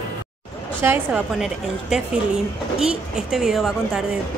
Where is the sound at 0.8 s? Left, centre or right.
Centre.